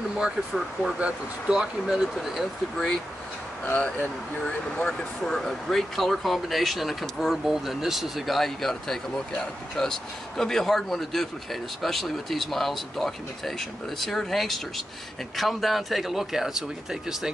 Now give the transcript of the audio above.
In the market for a Corvette that's documented to the nth degree, and you're in the market for a great color combination and a convertible, then this is the guy you got to take a look at it, because it's going to be a hard one to duplicate, especially with these miles of documentation. But it's here at Hankster's, and come down and take a look at it so we can take this thing.